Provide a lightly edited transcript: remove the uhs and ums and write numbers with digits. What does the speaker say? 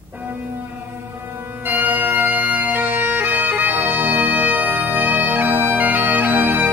(no speech)